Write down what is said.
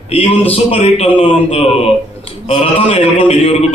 ಈ ಒಂದು super hit ಅನ್ನೋ ಒಂದು ರಥನ ಎಳ್ಕೊಂಡು ಇಲ್ಲಿವರೆಗೂ.